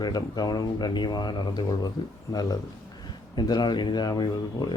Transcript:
கவனமும் கண்ணியமாக நடந்து கொள்வது நல்லது. இந்த நாள் இனிதாக அமைவது போல்.